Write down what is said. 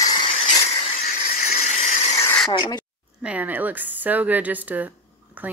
All right, let me. Man, it looks so good just to clean.